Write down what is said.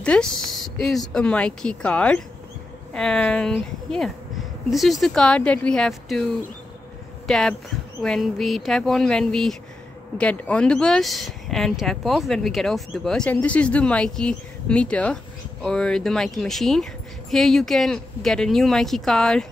This is a Myki card, and yeah, this is the card that we have to tap when we tap on when we get on the bus and tap off when we get off the bus. And this is the Myki meter or the Myki machine. Here you can get a new Myki card.